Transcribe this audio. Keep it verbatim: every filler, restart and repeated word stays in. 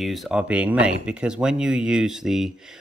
Are being made, because when you use the